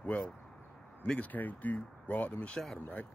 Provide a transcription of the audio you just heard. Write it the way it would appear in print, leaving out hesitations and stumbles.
Well, niggas came through, robbed him and shot him, right?